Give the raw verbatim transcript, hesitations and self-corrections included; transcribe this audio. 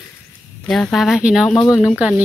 เดี๋ยวพาไปพี่น้องมาเบิ่งน้ำกันนี่.